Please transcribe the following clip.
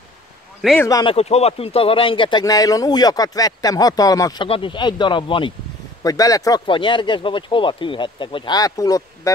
Nézd már meg, hogy hova tűnt az a rengeteg nejlon, újakat vettem, hatalmasakat, és egy darab van itt. Vagy be lett rakva a nyergesbe, vagy hova tűnhettek, vagy hátul ott be.